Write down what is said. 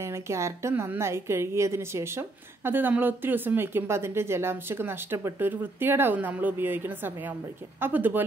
Carrot നന്നായി കഴുകിയതിന് ശേഷം അത് നമ്മൾ ഒത്തിരി ദിവസം വയ്ക്കുമ്പോൾ അതിന്റെ ജലാംശമൊക്കെ നഷ്ടപ്പെട്ട് ഒരു വൃത്തികേടാവും നമ്മൾ ഉപയോഗിക്കുന്ന സമയമാകുമ്പോഴേക്കും. അപ്പോൾ ഇതുപോലെ.